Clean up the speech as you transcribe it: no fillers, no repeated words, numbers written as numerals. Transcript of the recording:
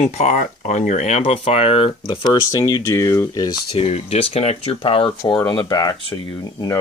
Pot on your amplifier, the first thing you do is to disconnect your power cord on the back so you know.